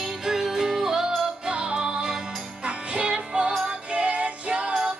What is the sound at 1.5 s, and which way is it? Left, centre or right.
Music, right.